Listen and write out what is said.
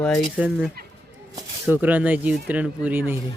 આવી છે ને, છોકરાના હજી ઉત્તરાયણ પૂરી નહીં રહી.